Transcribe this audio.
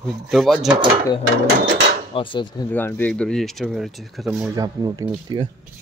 दरवाजा करते हैं और चलते हैं दुकान पे। एक दो रजिस्टर वगैरह चीज़ खत्म हो जहाँ पर नोटिंग होती है।